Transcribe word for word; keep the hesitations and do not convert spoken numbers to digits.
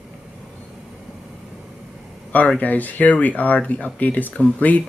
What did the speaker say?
Alright guys, here we are. The update is complete.